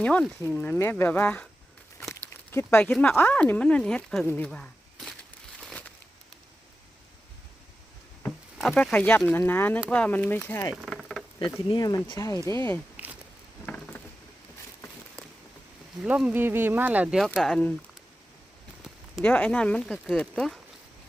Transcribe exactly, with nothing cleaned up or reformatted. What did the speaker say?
โยนทิ้งนะแม่แบบว่า คิดไปคิดมาอ้านี่มันมันเฮ็ดเพิงนี่ว่า เอาไปขยับนะนะนึกว่ามันไม่ใช่ แต่ทีนี้มันใช่เด้ ล่มวีวีมาแล้วเดี๋ยวกับอัน เดี๋ยวไอ้นั่นมันก็เกิดตัว